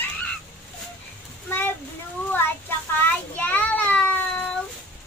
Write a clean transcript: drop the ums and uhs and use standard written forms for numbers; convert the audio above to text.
May blue at saka yellow.